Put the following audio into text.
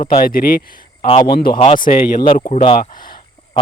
ನೋಡ್ತಾ ಇದ್ದೀರಿ. ಆ ಒಂದು ಆಸೆ ಎಲ್ಲರೂ ಕೂಡ.